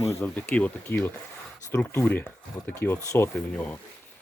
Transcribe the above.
Завдяки отакій от структурі, отакі от соти в нього.